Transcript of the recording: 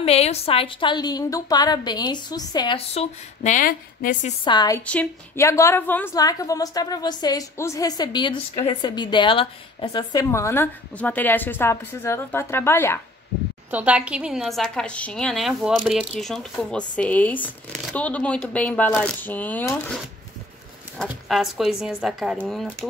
Amei, o site tá lindo, parabéns, sucesso, né, nesse site. E agora vamos lá que eu vou mostrar pra vocês os recebidos que eu recebi dela essa semana, os materiais que eu estava precisando pra trabalhar. Então tá aqui, meninas, a caixinha, né, vou abrir aqui junto com vocês. Tudo muito bem embaladinho, as coisinhas da Karina, tudo.